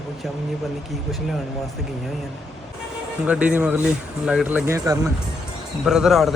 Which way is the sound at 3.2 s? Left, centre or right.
Centre.